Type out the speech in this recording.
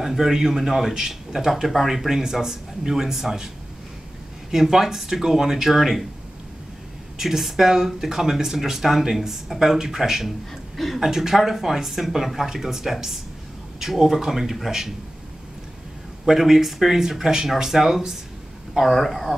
And very human knowledge that Dr. Barry brings us new insight. He invites us to go on a journey to dispel the common misunderstandings about depression and to clarify simple and practical steps to overcoming depression. Whether we experience depression ourselves or